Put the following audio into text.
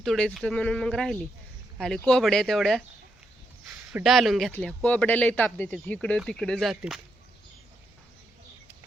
तुडायचं होतं म्हणून मग राहिली. आणि कोबड्या तेवढ्या डालून घेतल्या. कोबड्या लई ताप देतात, इकडं तिकडं जातात.